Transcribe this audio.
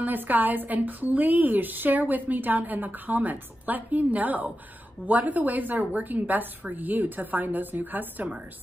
This, guys, and please share with me down in the comments. Let me know what are the ways that are working best for you to find those new customers.